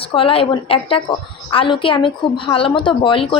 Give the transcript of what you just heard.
কলা এবং একটা আলুকে আমি খুব ভালো মতো বয়েল করে।